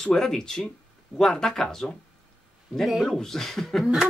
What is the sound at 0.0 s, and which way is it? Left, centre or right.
Speech, centre.